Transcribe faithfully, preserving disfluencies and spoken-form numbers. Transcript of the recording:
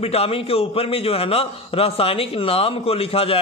Vitamin के ऊपर में जो है ना रासायनिक नाम को लिखा जाए।